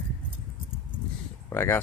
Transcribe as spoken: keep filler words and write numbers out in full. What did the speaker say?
But I got